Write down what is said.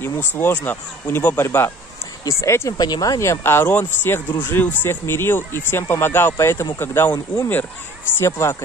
Ему сложно, у него борьба. И с этим пониманием Аарон всех дружил, всех мирил и всем помогал. Поэтому, когда он умер, все плакали.